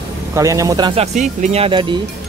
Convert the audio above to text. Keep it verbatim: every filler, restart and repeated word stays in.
Kalian yang mau transaksi, linknya ada di